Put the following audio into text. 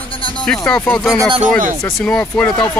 O que que tava faltando na folha? Você assinou a folha, tava